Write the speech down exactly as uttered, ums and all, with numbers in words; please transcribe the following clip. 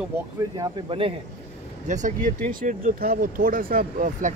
Walkways यहाँ पे बने हैं, जैसा कि ये टीन शेड जो था वो थोड़ा सा।